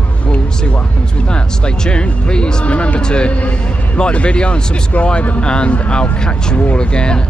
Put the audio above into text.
We'll see what happens with that. Stay tuned. Please remember to like the video and subscribe, and I'll catch you all again